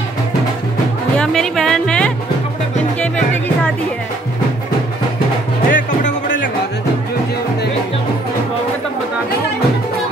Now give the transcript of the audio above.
यह मेरी बहन है, इनके बेटे की शादी है। कपड़े लगवा दे। तब बता दो।